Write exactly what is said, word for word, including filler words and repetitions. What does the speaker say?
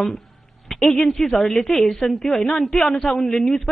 एजेन्सिजहरूले चाहिँ हेर्छन् त्यो, होइन? अनि त्यही अनुसार उनीहरूले न्युज।